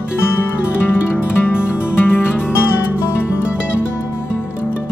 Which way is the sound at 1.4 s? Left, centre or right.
Left.